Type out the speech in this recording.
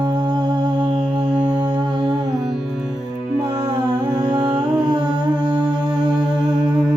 মা।